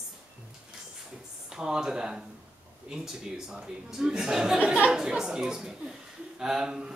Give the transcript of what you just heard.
It's harder than interviews I've been to, so to excuse me.